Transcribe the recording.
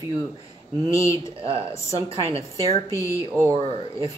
You need some kind of therapy, or if